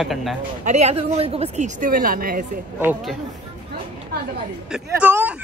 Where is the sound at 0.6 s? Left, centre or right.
Right.